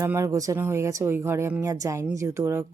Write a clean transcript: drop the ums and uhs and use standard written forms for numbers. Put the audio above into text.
আমার গোছানো হয়ে গেছে, ওই ঘরে আমি আর যাইনি, যেহেতু ওরা।